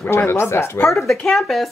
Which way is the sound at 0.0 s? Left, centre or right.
Left.